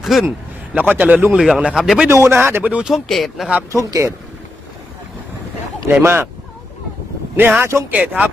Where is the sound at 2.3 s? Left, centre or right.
Right.